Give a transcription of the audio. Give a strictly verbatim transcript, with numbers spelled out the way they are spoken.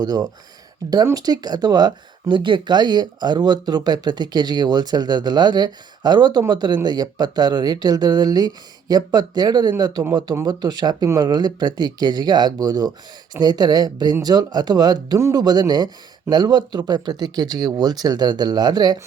Drum stick ಅಥವಾ ನುಗ್ಗೆಕಾಯಿ ಅರುವತ್ತು ರೂಪಾಯಿ ಪ್ರತಿ ಕೆ ಜಿಗೆ ಹೋಲ್ಸೇಲ್ ದರದಲ್ಲಾದರೆ, ಅರವತ್ತೊಂಬತ್ತರಿಂದ ಎಪ್ಪತ್ತಾರು ರಿಟೇಲ್ ದರದಲ್ಲಿ, ಎಪ್ಪತ್ತೆರಡರಿಂದ ತೊಂಬತ್ತೊಂಬತ್ತು ಶಾಪಿಂಗ್ ಮಾಲ್ಗಳಲ್ಲಿ ಪ್ರತಿ ಕೆ ಜಿಗೆ ಆಗ್ಬೋದು. ಸ್ನೇಹಿತರೆ, ಬ್ರಿಂಜಾಲ್ ಅಥವಾ ದುಂಡು ಬದನೆ ನಲವತ್ತು ರೂಪಾಯಿ ಪ್ರತಿ ಕೆ ಜಿಗೆ ಹೋಲ್ಸೇಲ್ ದರದಲ್ಲಾದರೆ.